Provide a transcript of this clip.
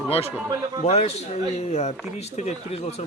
বয়স কত? বয়স এই 30 থেকে 31 বছর।